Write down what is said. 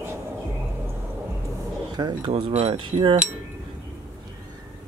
Okay, it goes right here.